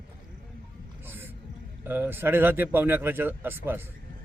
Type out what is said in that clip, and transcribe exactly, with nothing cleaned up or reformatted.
अ, साडेदहा ते पावणे अकराच्या आसपास.